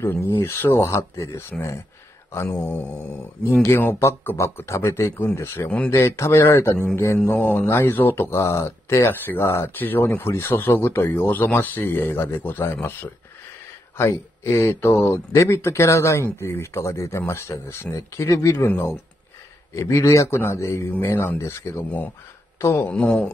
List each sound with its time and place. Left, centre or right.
0.0 s speech: left
2.6 s mantra: left
3.6 s a man's voice: left
19.7 s a man's voice: left
22.9 s speech: centre